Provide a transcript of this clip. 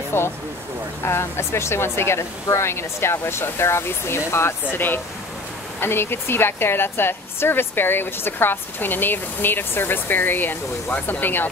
Especially once they get growing and established. So they're obviously in pots today. And then you can see back there, that's a serviceberry, which is a cross between a native serviceberry and something else.